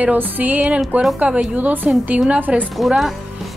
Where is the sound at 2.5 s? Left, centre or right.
Right.